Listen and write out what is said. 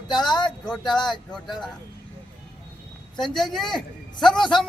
घोटाळा, घोटाळा, घोटाळा. संजयजी, सर्वसामान्य.